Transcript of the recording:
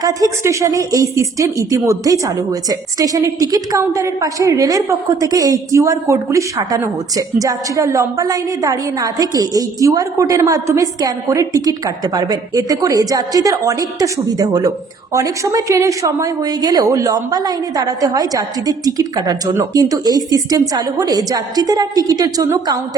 একাধিক স্টেশনে এই সিস্টেম ইতিমধ্যেই চালু হয়েছে। স্টেশনের টিকিট কাউন্টারের পাশে রেলের পক্ষ থেকে এই কিউআর কোডগুলি সাঁটানো হচ্ছে। যাত্রীরা লম্বা লাইনে দাঁড়িয়ে না থেকে এই কিউআর কোডের মাধ্যমে স্ক্যান করে টিকিট কাটতে পারবেন। এতে করে যাত্রীদের অনেকটা সুবিধা হলো। অনেক সময় ট্রেনের সময় হয়ে গেলেও লম্বা লাইনে দাঁড়াতে হয় যাত্রীদের টিকিট কাটার জন্য, কিন্তু এই সিস্টেম চালু হলে যাত্রীদের আর টিকিটের জন্য কাউন্টার।